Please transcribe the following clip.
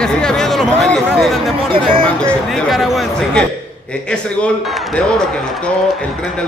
Sigue viendo los momentos grandes del deporte nicaragüense. Así que ese gol de oro que anotó el Tren del